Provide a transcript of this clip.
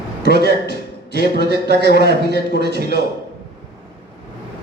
Project, যে প্রজেক্টটাকে ওরা affiliate করেছিল।